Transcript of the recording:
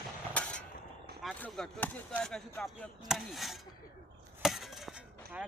આટલો ગટ્ટો છે તો આ કશું કાપી શકતું નહીં. મારા.